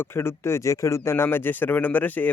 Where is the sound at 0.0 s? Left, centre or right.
Left.